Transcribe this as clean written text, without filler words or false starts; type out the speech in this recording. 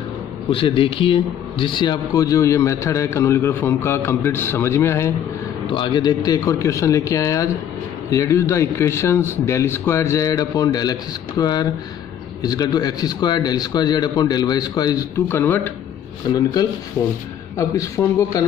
उसे देखिए, जिससे आपको जो ये मेथड है कैनोनिकल फॉर्म का कंप्लीट समझ में आए। तो आगे देखते हैं, एक और क्वेश्चन लेके आए आज। Reduce the equations del square z upon del x square is equal to x square del square z upon del y square is to convert canonical form. अब इस फॉर्म को।